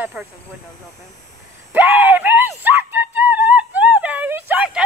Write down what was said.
That person's window's open. Baby shark, baby shark.